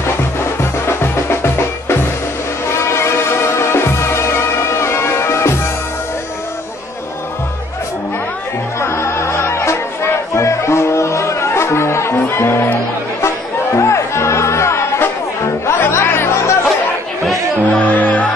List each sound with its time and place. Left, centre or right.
0.6 s music: left
8.7 s music: left
13.7 s music: left
17.6 s music: left